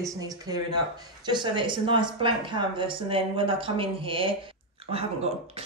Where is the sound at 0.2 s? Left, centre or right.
Centre.